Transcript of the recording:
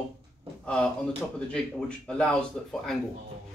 On the top of the jig, which allows that for angle.